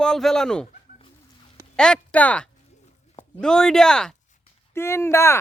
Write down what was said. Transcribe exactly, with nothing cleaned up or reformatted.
বল ফেলানো। একটা, দুইটা, তিনটা।